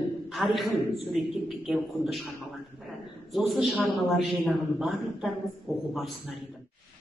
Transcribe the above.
Тарихын суреттеп кеткен құнды шығармалардың бірі. Осы шығармалар жинағын барлықтарыңыз оқуға ұсынар едім.